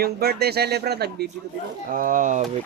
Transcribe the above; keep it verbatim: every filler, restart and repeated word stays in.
Yung birthday celebrant, nagbibiro-biro. Ah,